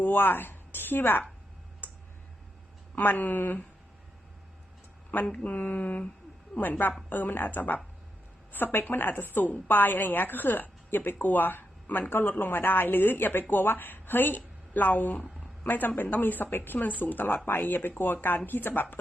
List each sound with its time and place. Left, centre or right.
0.0 s a woman's voice: left
2.9 s a woman's voice: left
5.3 s a woman's voice: left